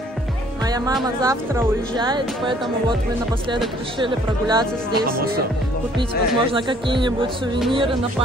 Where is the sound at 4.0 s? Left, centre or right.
Centre.